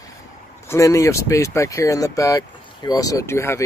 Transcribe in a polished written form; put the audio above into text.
Plenty of space back here in the back. You also do have